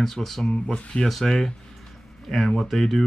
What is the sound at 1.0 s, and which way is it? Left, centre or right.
Speech, centre.